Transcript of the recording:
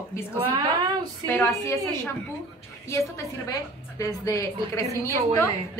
Viscosito, wow, sí. Pero así es el shampoo. Y esto te sirve desde el crecimiento.